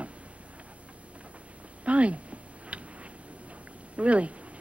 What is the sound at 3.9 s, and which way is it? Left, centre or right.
Speech, right.